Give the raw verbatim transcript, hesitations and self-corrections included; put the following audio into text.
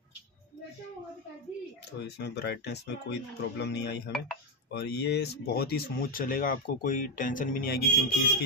तो इसमें ब्राइटनेस में कोई प्रॉब्लम नहीं आई हमें, और ये बहुत ही स्मूथ चलेगा, आपको कोई टेंशन भी नहीं आएगी क्योंकि इसकी।